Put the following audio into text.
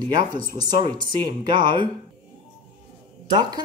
The others were sorry to see him go. Duck.